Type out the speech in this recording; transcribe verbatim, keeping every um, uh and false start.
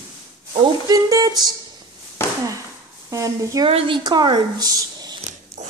Opened it. And here are the cards.